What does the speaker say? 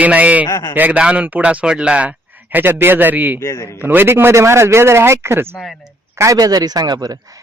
नाही, एकदा आणून पुढा सोडला, ह्याच्यात बेजारी. बेजारी. पण वैदिक मध्ये महाराज बेजारी आहे का खरंच? नाही नाही. काय बेजारी सांगा बरं.